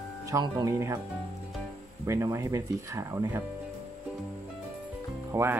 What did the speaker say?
ช่องตรงนี้นะครับ เว้นเอาไว้ให้เป็นสีขาวนะครับ เพราะว่า